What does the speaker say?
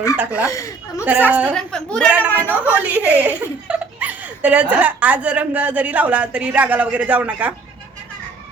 टाकला. तर मग कसं असतं रंग पण बुरा न मानो होली है. तर चला, आज रंग जरी लावला तरी रागाला वगैरे जाऊ नका.